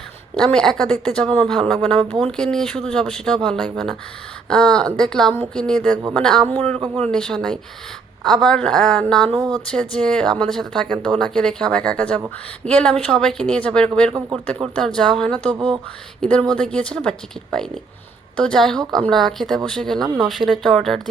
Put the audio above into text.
আমি একা দেখতে যাবো আমার ভালো লাগবে না, আমার বোনকে নিয়ে শুধু যাবো সেটাও ভালো লাগবে না। দেখলে আম্মুকে নিয়ে দেখবো, মানে আম্মুর ওরকম কোনো নেশা নাই। আবার নানু হচ্ছে যে আমাদের সাথে থাকেন, তো ওনাকে রেখে আবার একা একা যাবো, গেলে আমি সবাইকে নিয়ে যাবো, এরকম এরকম করতে করতে আর যাওয়া হয় না। তবুও ঈদের মধ্যে গিয়েছিলাম, বাট টিকিট পাইনি। তো যাই হোক, আমরা খেতে বসে গেলাম। নসির একটা অর্ডার।